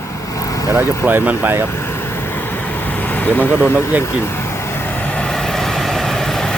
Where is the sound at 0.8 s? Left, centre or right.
Right.